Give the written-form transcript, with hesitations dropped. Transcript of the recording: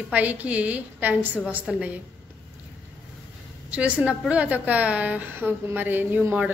పైకి ప్యాంట్స్ వస్తున్నాయి. చూసినప్పుడు అదొక మరి న్యూ మోడల్.